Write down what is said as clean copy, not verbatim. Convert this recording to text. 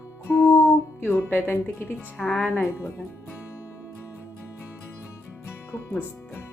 खूप क्यूट आहेत आणि ते किती छान आहेत बघा, खूप मस्त.